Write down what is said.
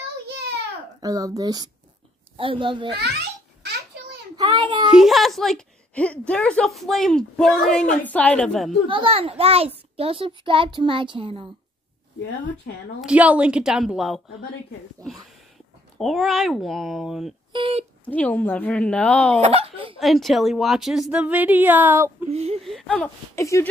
I love this. I love it. Hi, guys. He has like, there's a flame burning inside of him. Hold on, guys. Go subscribe to my channel. You have a channel? Yeah, I'll link it down below. Nobody cares. Or I won't. You'll never know until he watches the video. I don't know. If you